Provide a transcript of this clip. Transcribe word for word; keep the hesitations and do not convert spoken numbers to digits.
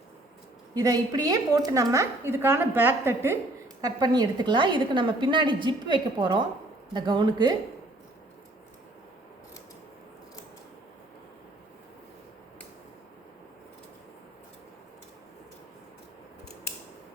இதை இப்படியே போட்டு நம்ம இதுக்கான பேக் தட்டு கட் பண்ணி எடுத்துக்கலாம். இதுக்கு நம்ம பின்னாடி ஜிப் வைக்க போகிறோம் இந்த கவுனுக்கு.